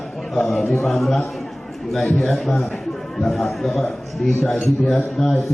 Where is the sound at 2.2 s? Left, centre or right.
Centre.